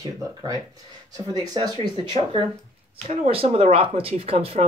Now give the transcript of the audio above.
Cute look, right? So for the accessories, the choker, it's kind of where some of the rock motif comes from.